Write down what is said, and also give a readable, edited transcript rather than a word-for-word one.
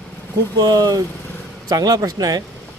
खूप चांगला प्रश्न आहे.